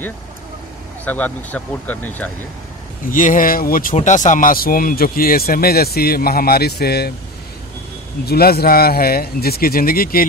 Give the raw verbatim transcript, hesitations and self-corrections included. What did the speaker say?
सब आदमी को सपोर्ट करनी चाहिए। ये है वो छोटा सा मासूम जो कि S M A जैसी महामारी से जुलझ रहा है, जिसकी ज़िंदगी के।